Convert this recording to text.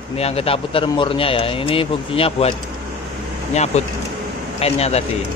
Ini yang kita putar murnya ya. Ini fungsinya buat nyabut pennya tadi.